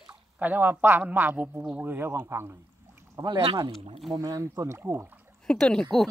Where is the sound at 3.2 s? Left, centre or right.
Right.